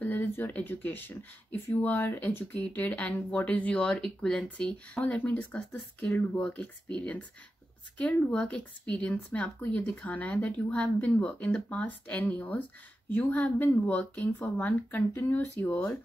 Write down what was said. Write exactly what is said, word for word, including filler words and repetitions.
Pillar is your education. If you are educated and what is your equivalency. Now let me discuss the skilled work experience. Skilled work experience में आपको ये दिखाना है that you have been work in the past ten years, you have been working for one continuous year.